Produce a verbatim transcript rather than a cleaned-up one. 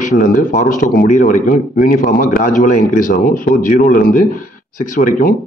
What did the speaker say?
பொசிஷன்லேருந்து forward stroke முடிகிற வரைக்கும் யூனிஃபார்மாக கிராஜுவலாக இன்க்ரீஸ் ஆகும். ஸோ ஜீரோலேருந்து சிக்ஸ் வரைக்கும்.